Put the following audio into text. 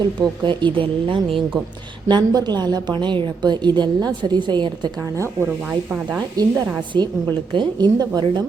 போக்கு இதெல்லாம் நீங்கும். நண்பர்களால் பண இழப்பு இதெல்லாம் சரி செய்யறதுக்கான ஒரு வாய்ப்பாக தான் இந்த ராசி உங்களுக்கு இந்த வருடம்.